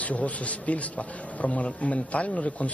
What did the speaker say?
Всього суспільства, про ментальну реконструкцію.